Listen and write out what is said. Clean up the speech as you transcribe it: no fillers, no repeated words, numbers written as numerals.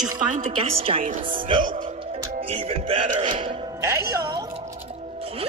You find the gas giants? Nope. Even better. Hey, y'all.